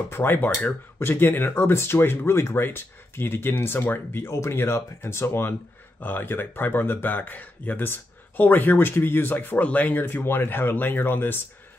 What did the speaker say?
A pry bar here, which again, in an urban situation, would be really great if you need to get in somewhere and be opening it up and so on. You get that pry bar in the back. You have this hole right here, which can be used like for a lanyard if you wanted to have a lanyard on this.